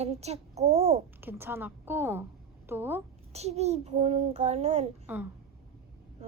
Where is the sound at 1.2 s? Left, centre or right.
Centre.